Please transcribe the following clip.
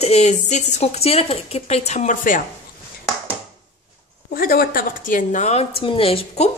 الزيت تكون كثيرة كيبقى يتحمر فيها. وهذا هو الطبق ديالنا، نتمنى يعجبكم.